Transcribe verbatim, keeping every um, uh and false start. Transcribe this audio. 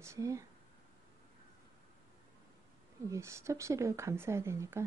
다시 이게 시접실을 감싸야 되니까.